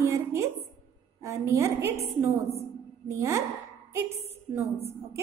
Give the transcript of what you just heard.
Near its nose, near its nose. Okay.